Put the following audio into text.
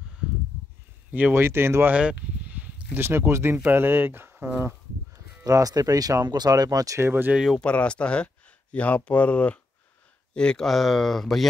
ये वही तेंदुआ है जिसने कुछ दिन पहले एक रास्ते पे ही शाम को 5:30-6 बजे, ये ऊपर रास्ता है, यहाँ पर एक भैया।